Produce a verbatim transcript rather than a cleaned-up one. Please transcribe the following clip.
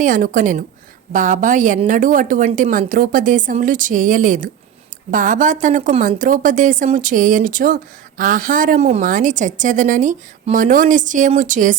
అనుకొనెను. బాబా ఎన్నడూ అటువంటి మంత్రోపదేశములు చేయలేదు. బాబా తనకు మంత్రోపదేశము చేయనిచో ఆహారము మాని చచ్చెదనని మనోనిశ్చయము చేసు.